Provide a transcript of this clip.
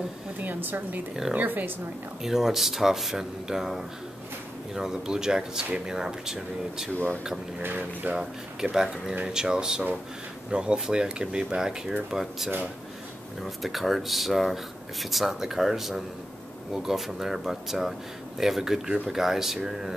With the uncertainty that you're facing right now? You know, it's tough, and you know, the Bluejackets gave me an opportunity to come in here and get back in the NHL. So, you know, hopefully I can be back here. But you know, if the cards, if it's not in the cards, then we'll go from there. But they have a good group of guys here.